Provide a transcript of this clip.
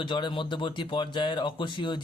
জ্বরের মধ্যবর্তী পর্যায়ের অকোষীয়।